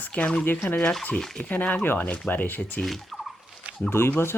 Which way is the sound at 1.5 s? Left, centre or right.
Left.